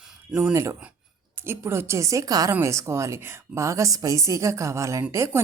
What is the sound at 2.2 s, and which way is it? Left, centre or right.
Speech, right.